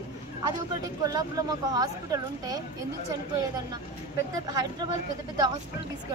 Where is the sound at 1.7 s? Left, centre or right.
Centre.